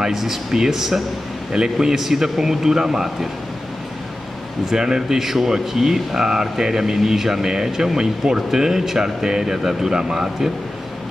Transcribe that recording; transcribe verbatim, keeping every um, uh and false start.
Mais espessa, ela é conhecida como dura mater. O Werner deixou aqui a artéria meníngea média, uma importante artéria da dura mater.